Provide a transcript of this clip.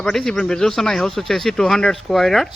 Properties. ఇప్పుడు మీరు చూస్తున్న ఈ హౌస్ వచ్చేసి 200 స్క్వేర్ యార్డ్స్.